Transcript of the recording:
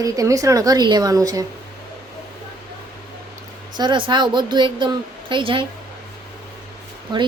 રીતે મિશ્રણ કરી લેવાનું છે. સરસ હાવ બધું એકદમ થઈ જાય, ભળી.